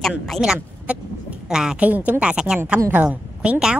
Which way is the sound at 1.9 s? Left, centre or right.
Right.